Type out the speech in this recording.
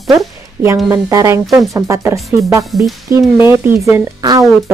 Yang mentereng pun sempat tersibak bikin netizen auto.